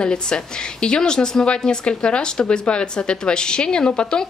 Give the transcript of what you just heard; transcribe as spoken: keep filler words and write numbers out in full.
На лице. Ее нужно смывать несколько раз, чтобы избавиться от этого ощущения, но потом